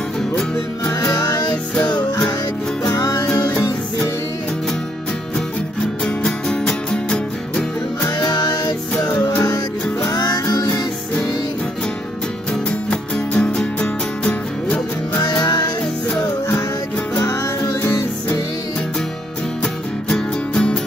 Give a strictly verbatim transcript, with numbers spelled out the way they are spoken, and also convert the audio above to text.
Open my eyes so I can finally see. Open my eyes so I can finally see. Open my eyes so I can finally see.